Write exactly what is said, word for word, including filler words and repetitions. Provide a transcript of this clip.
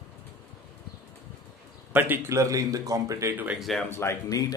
particularly in the competitive exams like NEET.